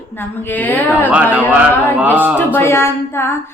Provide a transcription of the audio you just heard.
ನಮ್ಗೆ ಡವ, ಡವ, ಡವ ಎಷ್ಟು ಭಯ ಅಂತ.